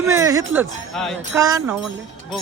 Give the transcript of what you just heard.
तुम्ही इथलंच काय आडनाव म्हणले?